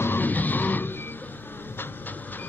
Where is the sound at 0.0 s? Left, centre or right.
Left.